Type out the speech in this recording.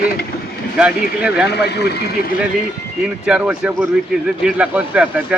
गाडी इकल्या, व्हॅन माझी होती ती इकलेली 3-4 वर्षापूर्वी, तिचं 1.5 लाखावर आता त्या.